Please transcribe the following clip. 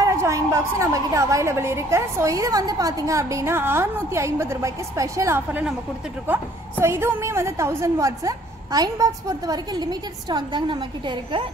Iron பாக்ஸும் நம்ம கிட்ட available இருக்கு. ஸோ இது வந்து பார்த்தீங்க அப்படின்னா 650 ரூபாய்க்கு ஸ்பெஷல் ஆஃபரில் நம்ம கொடுத்துட்ருக்கோம். ஸோ இதுவுமே வந்து 1000 watts. Iron box பொறுத்த வரைக்கும் லிமிடெட் ஸ்டாக் தாங்க நம்ம கிட்ட இருக்கு.